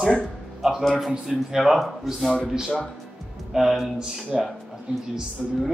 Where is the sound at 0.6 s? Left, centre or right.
Centre.